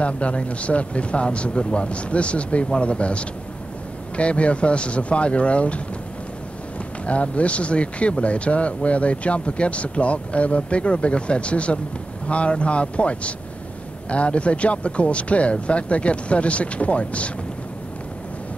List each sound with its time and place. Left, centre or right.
0.0 s speech: left
7.1 s speech: left